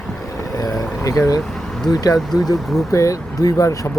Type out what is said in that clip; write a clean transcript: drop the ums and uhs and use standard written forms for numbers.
এখানে দুই গ্রুপে দুইবার।